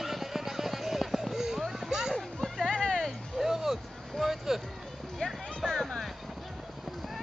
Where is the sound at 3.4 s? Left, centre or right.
Centre.